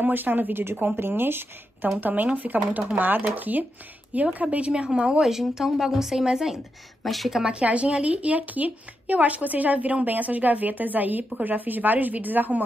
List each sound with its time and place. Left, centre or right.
0.0 s speech: right
2.0 s a woman's voice: right
5.2 s speech: centre
7.1 s speech: centre
7.5 s a woman's voice: right